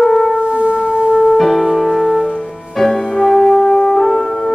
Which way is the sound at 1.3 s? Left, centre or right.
Centre.